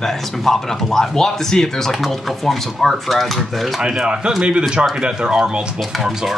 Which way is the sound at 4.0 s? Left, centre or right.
Right.